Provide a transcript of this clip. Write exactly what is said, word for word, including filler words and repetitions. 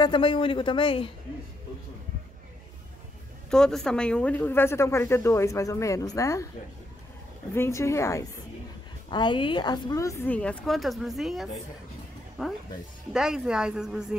É tamanho único também? Isso, todos únicos. Todos tamanho único, que vai ser até um quarenta e dois, mais ou menos, né? vinte reais. Aí, as blusinhas. Quantas blusinhas? dez reais. Hã? dez. dez reais as blusinhas.